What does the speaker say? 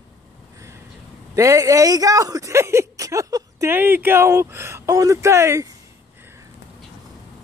There you go. There you go. There you go on the thing.